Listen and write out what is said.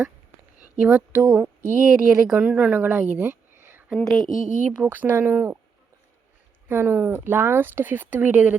ಇವತ್ತು ಈ ಏರಿಯಲ್ಲಿ ಗಂಡು ನೊಣಗಳಾಗಿದೆ. ಅಂದರೆ ಈ ಬಾಕ್ಸ್ ನಾನು ಲಾಸ್ಟ್ ಫಿಫ್ತ್ ವೀಡಿಯೋದಲ್ಲಿ.